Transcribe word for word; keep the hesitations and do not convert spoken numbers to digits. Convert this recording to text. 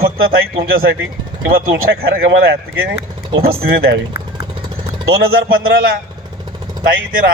फक्त ताई तुमच्यासाठी किंवा तुमच्या कार्यक्रमाला या ठिकाणी उपस्थिती द्यावी. दोन हजार पंधराला ताई इथे.